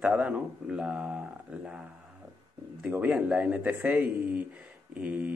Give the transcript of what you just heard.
¿No? Digo bien, la NTC y